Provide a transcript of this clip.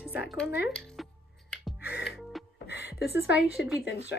Does that go in there? This is why you should be the instructor.